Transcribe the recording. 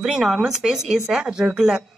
Every normal space is a regular.